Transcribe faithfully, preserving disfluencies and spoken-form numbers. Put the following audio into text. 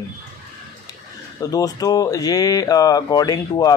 तो दोस्तों ये अकॉर्डिंग टू।